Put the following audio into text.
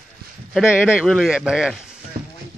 It ain't really that bad.